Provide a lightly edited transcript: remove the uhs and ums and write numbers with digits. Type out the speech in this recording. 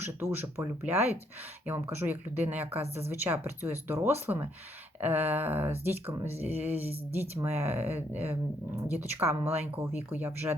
Дуже полюбляють. Я вам кажу, як людина, яка зазвичай працює з дорослими, з дітьми, діточками маленького віку я вже.